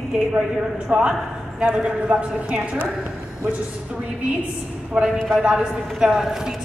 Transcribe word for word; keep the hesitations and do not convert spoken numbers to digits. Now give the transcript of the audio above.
Gait right here in the trot. Now they're gonna move up to the canter, which is three beats. What I mean by that is the, the feet.